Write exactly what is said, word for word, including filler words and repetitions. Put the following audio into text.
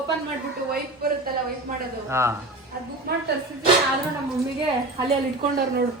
Open ಮಾಡ್ಬಿಟ್ಟು wipe ಬರುತ್ತಲ್ಲ, wipe ಮಾಡೋದು, ಹಾ. ಅದ್ ಬುಕ್ ಮಾಡಿ ತರ್ಸಿದ್ವಿ. ಆದ್ರೂ ನಮ್ಮ ಮಮ್ಮಿಗೆ ಅಲ್ಲಿ ಅಲ್ಲಿ ಇಟ್ಕೊಂಡವ್ರು ನೋಡು.